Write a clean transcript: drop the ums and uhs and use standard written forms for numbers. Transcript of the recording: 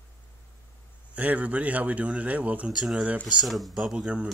Hey everybody, how we doing today? Welcome to another episode of Bubblegum.